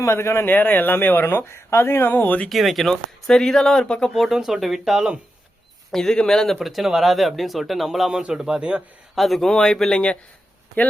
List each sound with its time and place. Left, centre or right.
0.0 s speech: left
0.4 s speech: left
1.5 s speech: left
2.0 s speech: left
2.5 s speech: centre
4.1 s speech: centre
5.9 s speech: centre
6.6 s speech: centre
9.1 s speech: centre